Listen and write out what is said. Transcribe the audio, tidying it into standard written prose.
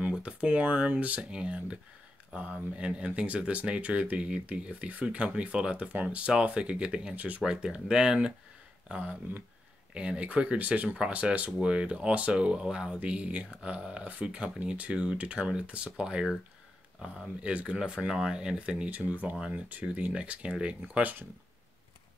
With the forms and things of this nature. If the food company filled out the form itself, they could get the answers right there and then. And a quicker decision process would also allow the food company to determine if the supplier is good enough or not, and if they need to move on to the next candidate in question.